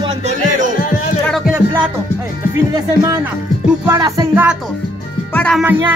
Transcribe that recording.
Bandolero. Claro que de plato, los fines de semana, tú paras en gatos, para mañana.